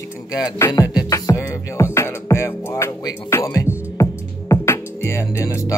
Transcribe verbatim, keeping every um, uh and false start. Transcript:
Chicken got dinner that you serve, yo. I got a bath water waiting for me. Yeah, and then I start.